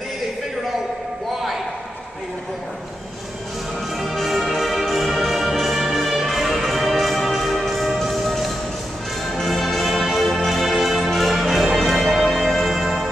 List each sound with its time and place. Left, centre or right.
4.0 s music: centre